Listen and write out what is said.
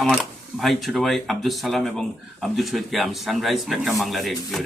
আমার ভাই, ছোট ভাই আব্দুল সালাম এবং আব্দুল শহীদকে আমি সানরাইজ স্পেকট্রাম বাংলার এক।